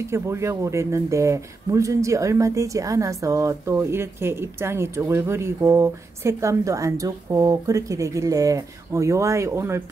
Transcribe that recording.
지켜보려고 그랬는데 물 준 지 얼마 되지 않아서 또 이렇게 잎장이 쪼글거리고 색감도 안 좋고 그렇게 되길래 요 아이 오늘.